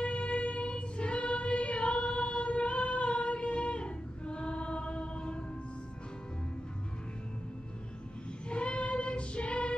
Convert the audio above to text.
To the old rugged cross and exchange.